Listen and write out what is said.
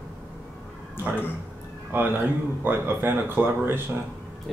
Okay. Are you like a fan of collaboration?